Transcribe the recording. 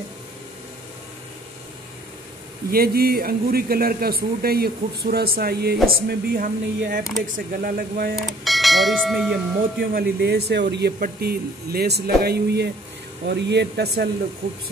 ये जी अंगूरी कलर का सूट है, ये खूबसूरत सा, ये इसमें भी हमने ये एप्लिक से गला लगवाया है और इसमें ये मोतियों वाली लेस है और ये पट्टी लेस लगाई हुई है और ये टसल खूबसूरत।